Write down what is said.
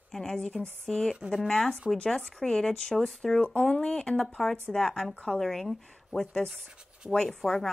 And as you can see, the mask we just created shows through only in the parts that I'm coloring with this white foreground.